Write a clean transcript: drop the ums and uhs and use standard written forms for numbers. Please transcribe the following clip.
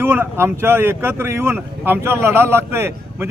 येऊन आमच्या एकत्र येऊन आमच्यावर लढायला लागतंय. म्हणजे.